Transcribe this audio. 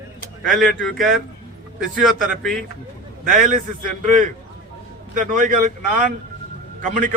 Palliative care, physiotherapy, dialysis என்று இந்த நோய்களுக்கு நான் கம்யூனிகபிள்.